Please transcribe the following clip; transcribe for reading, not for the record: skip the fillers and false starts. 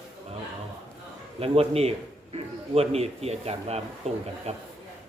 เอาแล้วงวดนี้ที่อาจารย์ว่าตรงกันกับ